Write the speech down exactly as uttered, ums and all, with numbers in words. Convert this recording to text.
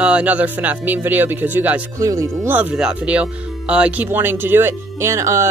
Uh, another FNAF meme video because you guys clearly loved that video. Uh, I keep wanting to do it, and uh,